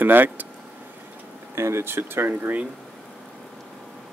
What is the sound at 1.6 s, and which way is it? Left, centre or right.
Speech, right.